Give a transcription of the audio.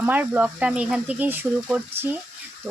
আমার ব্লগটা আমি এখান থেকেই শুরু করছি। তো।